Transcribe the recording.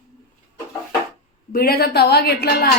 बिड्याचा तवा घेतलेला.